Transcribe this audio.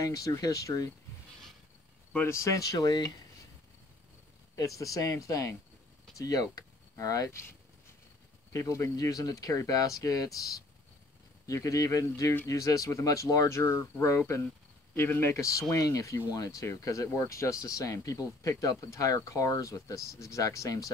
Things through history, but essentially it's the same thing. It's a yoke, all right? People have been using it to carry baskets. You could even use this with a much larger rope and even make a swing if you wanted to, because it works just the same. People have picked up entire cars with this exact same setup.